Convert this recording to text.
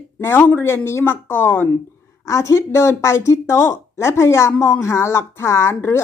ในห้องเรียนนี้มาก่อน อาทิตย์เดินไปที่โต๊ะ และพยายามมองหาหลักฐานหรือ